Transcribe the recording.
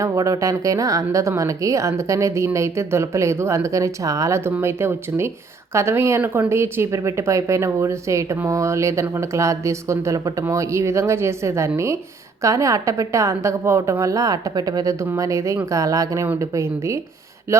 ఊడవటానికైనా అందదు మనకి. అందుకనే దీన్ని అయితే దులపలేదు. అందుకని చాలా దుమ్ము అయితే వచ్చింది. కదవయ్య అనుకోండి, చీపురు పెట్టి పై పైన ఊడిసేయటమో లేదనుకోండి క్లాత్ తీసుకొని దులపటమో ఈ విధంగా చేసేదాన్ని. కానీ అట్టపెట్టె అందకపోవటం వల్ల అట్టపెట్టె మీద దుమ్ము అనేది ఇంకా అలాగనే ఉండిపోయింది.